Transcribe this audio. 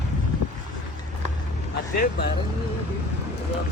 മറ്റേ വേറെ.